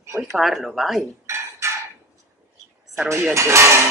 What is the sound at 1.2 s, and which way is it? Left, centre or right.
Dishes, right.